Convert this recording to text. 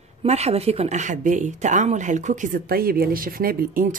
مرحبا فيكم أحبائي. تأعمل هالكوكيز الطيب يلي شفناه بال intro.